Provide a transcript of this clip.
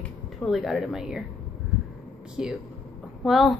Totally got it in my ear. Cute. Well,